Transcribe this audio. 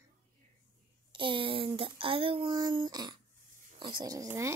And the other one, actually, don't do that.